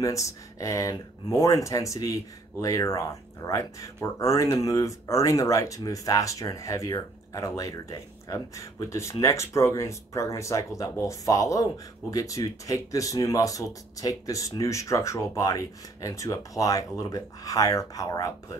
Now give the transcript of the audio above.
And more intensity later on, all right? We're earning the right to move faster and heavier at a later date. Okay? With this next programming cycle that will follow, we'll get to take this new muscle, to take this new structural body, and to apply a little bit higher power output.